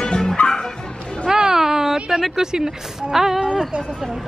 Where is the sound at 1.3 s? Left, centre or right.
Centre.